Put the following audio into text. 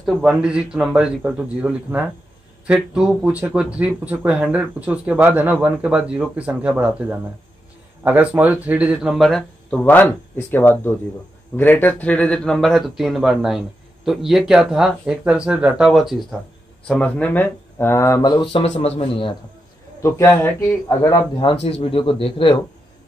One digit number is equal to 0 लिखना है। फिर 2 पूछे, कोई 3 पूछे, कोई 100 पूछे, उसके बाद है ना 1 के बाद 0 की संख्या बढ़ाते जाना है। अगर smallest 3 digit number है तो 1, इसके बाद 2 0। Greatest 3 digit number है तो 3 बार 9। तो ये क्या था, एक तरह से रटा हुआ चीज था, समझने में मतलब उस समय समझ में नहीं आया था। तो क्या है कि अगर आप ध्यान से इस वीडियो को देख रहे हो।